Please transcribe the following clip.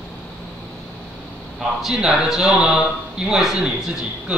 好，进来了之后呢，因为是你自己个。